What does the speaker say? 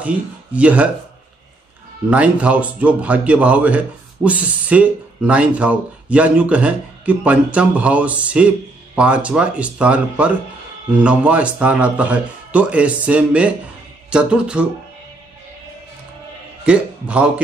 ही यह ninth house जो भाग्य भाव है उससे नाइन्थ हाउस, या यूँ कहें कि पंचम भाव से पांचवा स्थान पर नौवां स्थान आता है। तो ऐसे में चतुर्थ के भाव के।